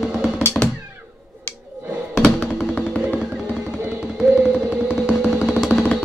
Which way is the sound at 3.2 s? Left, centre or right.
Centre.